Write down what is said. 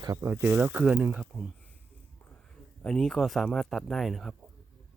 ครับเราเจอแล้วเครือหนึ่งครับผม อันนี้ก็สามารถตัดได้นะครับ